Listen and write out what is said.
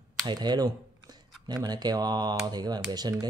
Thay thế luôn. Nếu mà nó kêu o thì các bạn vệ sinh cái.